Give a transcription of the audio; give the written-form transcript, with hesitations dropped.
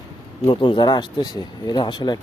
নতুন যারা আসতেছে এরা আসলে।